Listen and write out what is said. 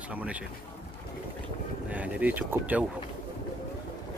Selangor Nation. Nah, jadi cukup jauh.